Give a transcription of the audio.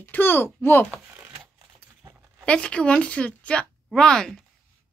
2, walk. Basket wants to run.